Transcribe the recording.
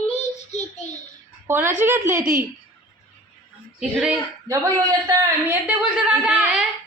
कोणाची घेतली ती? इकडे. जब यो येत, मी येते बोलते दादा. इकडे ये.